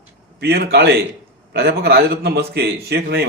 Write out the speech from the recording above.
PN काळे, प्राध्यापक राजरत्न मस्के, शेख नईम.